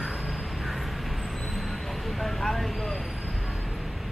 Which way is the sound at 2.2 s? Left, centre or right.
Centre.